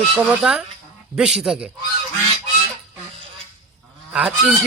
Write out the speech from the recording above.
ক্ষমতা বেশি থাকে। আর।